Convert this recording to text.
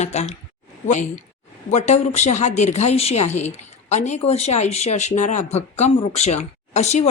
नका. वटवृक्ष हा दीर्घायुषी आहे. अनेक वर्ष आयुष्य असणारा भक्कम वृक्ष. अशी.